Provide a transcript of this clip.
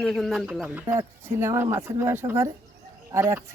অনুসন্ধান পেলাম না। এক ছেলে আমার মাছের ব্যবসা করে, আর এক।